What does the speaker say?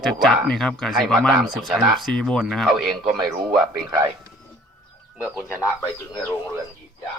จัดๆนี่ครับก็สิประมาณ13 14โวลต์นะครับ เขาเองก็ไม่รู้ว่าเป็นใคร เมื่อคุณชนะไปถึงในโรงเรือนหีบยา